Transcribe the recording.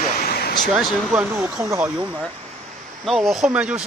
全神贯注控制好油门。那我后面就是。